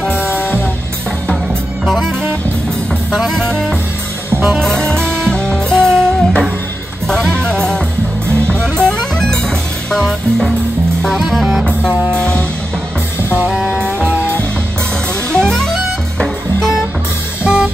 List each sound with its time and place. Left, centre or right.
0.1 s music: left
3.2 s music: centre
4.3 s music: right
4.6 s music: centre
12.1 s music: centre
13.5 s music: centre
15.3 s music: centre
17.4 s music: right